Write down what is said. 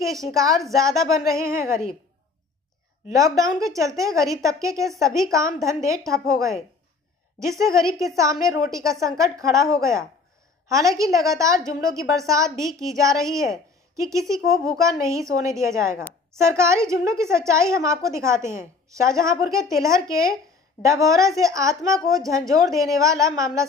के शिकार ज्यादा बन रहे हैं गरीब। लॉकडाउन के चलते गरीब तबके के सभी काम धंधे ठप हो गए, जिससे गरीब के सामने रोटी का संकट खड़ा हो गया। हालांकि लगातार जुमलों की बरसात भी की जा रही है कि किसी को भूखा नहीं सोने दिया जाएगा। सरकारी जुमलों की सच्चाई हम आपको दिखाते हैं। शाहजहांपुर के तिलहर के डभौरा से आत्मा को झंझोर देने वाला मामला।